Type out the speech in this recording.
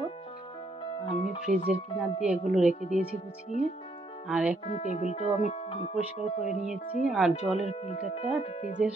আমি ফ্রিজের কিনার দিয়ে এগুলো রেখে দিয়েছি গুছিয়ে। আর এখন টেবিলটাও আমি পরিষ্কার করে নিয়েছি। আর জলের ফিল্টারটা ফ্রিজের।